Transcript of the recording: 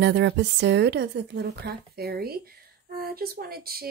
Another episode of the Little Craft Fairy. I just wanted to